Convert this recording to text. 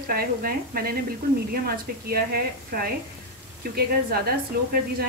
Fry हो गए हैं। मैंने इन्हें बिल्कुल मीडियम आंच पे किया है फ्राई, क्योंकि अगर ज़्यादा स्लो कर दी जाए।